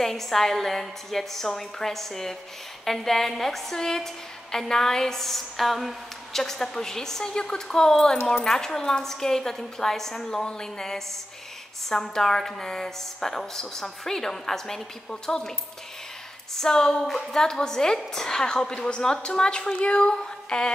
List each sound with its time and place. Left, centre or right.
0.0 s a woman's voice: centre
16.5 s a woman's voice: centre